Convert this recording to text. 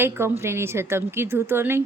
કઈ કંપનીની છે તમે કીધું તો નહીં.